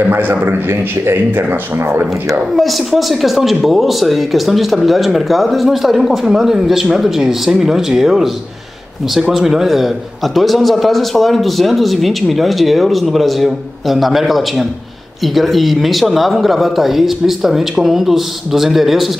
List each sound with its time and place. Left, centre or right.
0.0 s a man's voice: right
0.7 s speech: right
2.5 s speech: centre
9.3 s speech: centre